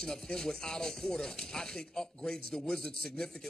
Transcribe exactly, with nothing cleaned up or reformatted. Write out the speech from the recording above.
Of him with Otto Porter, I think upgrades the Wizards significantly.